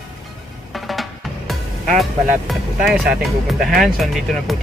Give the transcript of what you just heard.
At malapit na po tayo sa ating pupuntahan. So, andito na po.